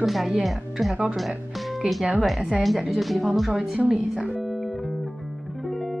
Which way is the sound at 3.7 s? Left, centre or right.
Right.